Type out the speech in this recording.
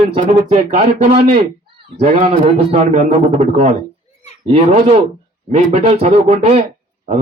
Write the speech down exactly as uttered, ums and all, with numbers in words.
చదివించే కార్యక్రమాన్ని జగనన్న జరిపిస్తున్నాడని మీరు అందరూ గుర్తుపెట్టుకోవాలి. ఈ రోజు మీ బిడ్డలు చదువుకుంటే.